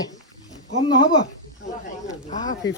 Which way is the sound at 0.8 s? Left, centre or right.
Centre.